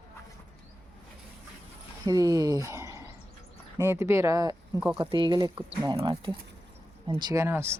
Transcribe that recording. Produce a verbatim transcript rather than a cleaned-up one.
ఇది నేతి బీర ఇంకొక తీగలు ఎక్కుతున్నాయి అనమాట, మంచిగానే వస్తుంది.